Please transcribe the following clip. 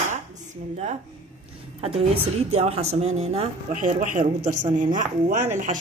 Bismillaah. Hadda weye saliiddii aan waxaan sameyneynaa waxyar waxyar ugu darsanaynaa, waana la.